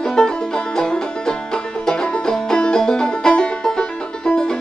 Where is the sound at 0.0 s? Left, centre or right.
Centre.